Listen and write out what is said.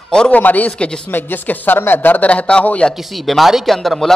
और वो मरीज़ के जिसके सर में दर्द रहता हो या किसी बीमारी के अंदर।